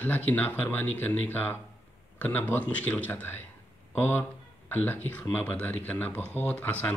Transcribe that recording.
अल्लाह की नाफरमानी करना बहुत मुश्किल हो जाता है और अल्लाह की फरमाबरदारी करना बहुत आसान।